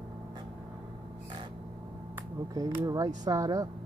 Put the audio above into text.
Okay, we're right side up.